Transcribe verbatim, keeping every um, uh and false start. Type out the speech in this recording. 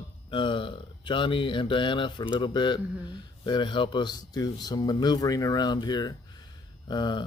Uh, Johnny and Diana for a little bit. Mm-hmm. They had to help us do some maneuvering around here. Uh,